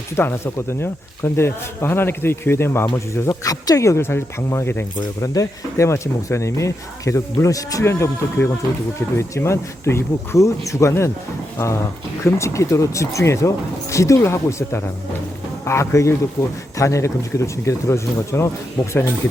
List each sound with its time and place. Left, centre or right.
0.2 s a man's voice: left
2.8 s a man's voice: left
5.2 s a man's voice: left
12.2 s a man's voice: left